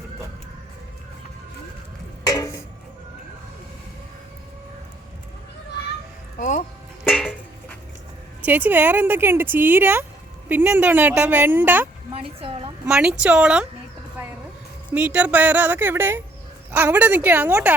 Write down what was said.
ഓ ചേച്ചി വേറെ എന്തൊക്കെയുണ്ട്? ചീര, പിന്നെന്താണ് കേട്ടാ, വെണ്ട, മണിച്ചോളം, മീറ്റർ പയറ്, അതൊക്കെ എവിടെ? അവിടെ നിൽക്കണം, അങ്ങോട്ടാ.